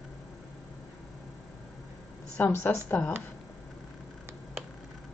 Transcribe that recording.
Сам состав.